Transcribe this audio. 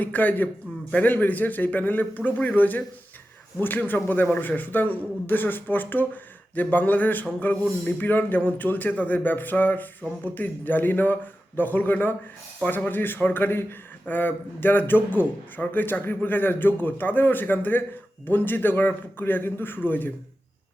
পরীক্ষায় যে প্যানেল বেরিয়েছে সেই প্যানেলে পুরোপুরি রয়েছে মুসলিম সম্প্রদায়ের মানুষের। সুতরাং উদ্দেশ্য স্পষ্ট যে বাংলাদেশের সংখ্যালঘু নিপীড়ন যেমন চলছে, তাদের ব্যবসা সম্পত্তি জ্বালিয়ে নেওয়া, দখল করে নেওয়া, পাশাপাশি সরকারি যারা যোগ্য, সরকারি চাকরি পরীক্ষায় যারা যোগ্য তাদেরও সেখান থেকে বঞ্চিত করার প্রক্রিয়া কিন্তু শুরু হয়েছে।